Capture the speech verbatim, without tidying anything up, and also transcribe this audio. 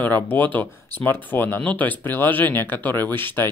Работу смартфона. Ну, то есть приложения, которые вы считаете